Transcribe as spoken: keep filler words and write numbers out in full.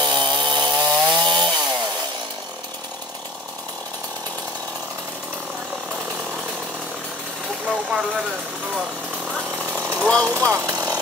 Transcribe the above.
Keluar rumah dulu ada, keluar. Keluar rumah.